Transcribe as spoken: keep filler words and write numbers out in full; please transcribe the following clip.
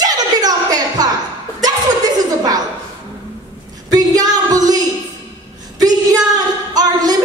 Shut up, get off that pot. That's what this is about. Beyond belief. Beyond our limits.